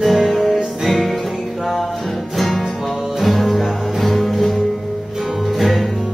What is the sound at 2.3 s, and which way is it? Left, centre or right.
Music, centre.